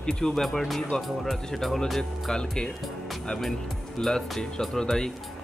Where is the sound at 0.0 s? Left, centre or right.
Centre.